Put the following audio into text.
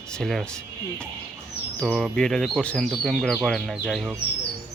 ছেলে আছে। তো বিয়েটা যে করছেন তো প্রেম করে করেন নাই, যাই হোক।